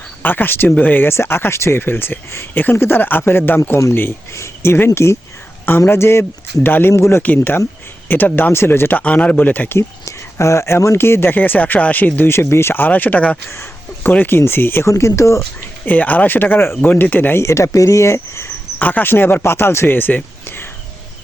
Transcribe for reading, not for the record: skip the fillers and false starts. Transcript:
আকাশচুম্বী হয়ে গেছে, আকাশ ছুঁয়ে ফেলছে। এখন কিন্তু আর আপেলের দাম কম নেই। ইভেন কি আমরা যে ডালিমগুলো কিনতাম, এটার দাম ছিল, যেটা আনার বলে থাকি, এমনকি দেখা গেছে 180, 220, 250 টাকা করে কিনছি। এখন কিন্তু এই 250 টাকার গণ্ডিতে নাই, এটা পেরিয়ে আকাশ নেই আবার পাতাল ছুঁয়েছে।